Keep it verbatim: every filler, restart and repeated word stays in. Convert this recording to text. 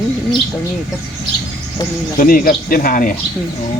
มีตัวนี้กับตัวนี้ล่ะ ตัวนี้ก็เจ็ดหานี่ อืม อ๋อ